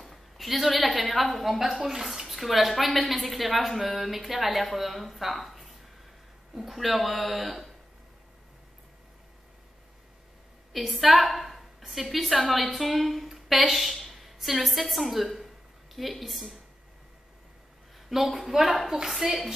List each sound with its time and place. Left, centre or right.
0.0 s a sound: centre
1.1 s a woman's voice: centre
1.8 s speech: centre
2.1 s a woman's voice: centre
10.9 s a woman's voice: centre
17.9 s a sound: centre
18.5 s a woman's voice: centre